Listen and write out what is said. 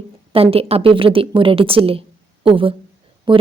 തന്റെ അഭിവൃദ്ധി മുരടിച്ചില്ലേ? ഉവ്.